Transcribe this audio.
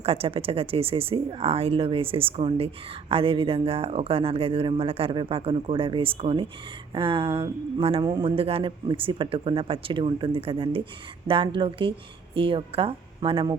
కచ్చపచ్చగా చేసేసి ఆయిల్లో వేసేసుకోండి. అదేవిధంగా ఒక 4-5 రెమ్మల కరివేపాకును కూడా వేసుకొని మనము ముందుగానే మిక్సీ పట్టుకున్న పచ్చడి ఉంటుంది కదండి, దాంట్లోకి ఈ యొక్క మనము.